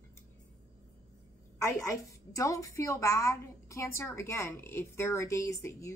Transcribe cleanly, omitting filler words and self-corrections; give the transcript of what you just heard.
I don't feel bad, Cancer, again, if there are days that you